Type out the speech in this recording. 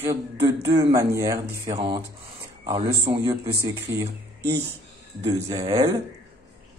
De deux manières différentes. Alors le son I peut s'écrire I, 2 L.